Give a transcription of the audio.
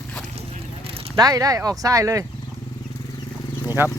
ได้ ออกซ้ายเลย นี่ครับ